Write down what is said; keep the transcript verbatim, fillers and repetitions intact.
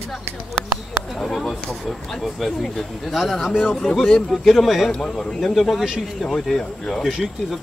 Aber was kommt, wer findet denn das? Ja, dann haben wir noch ein Problem. Ja gut, geh doch mal her, nimm doch mal Geschichte heute her. Ja. Geschichte ist.